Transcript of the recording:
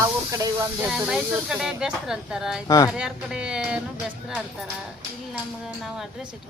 ಊರ್ ಕಡೆ ಒಂದ್ ಹೆಸರು. ಮೈಸೂರ್ ಕಡೆ ಬೆಸ್ತ್ರ ಅಂತಾರ, ಹರಿಹರ ಕಡೆನು ಬೆಸ್ತ್ರ ಅಂತಾರ. ಇಲ್ಲಿ ನಮ್ಗೆ ನಾವು ಅಡ್ರೆಸ್.